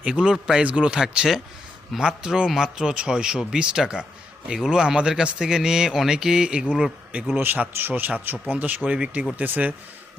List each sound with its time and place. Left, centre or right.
0.0 s speech: centre
7.3 s speech: right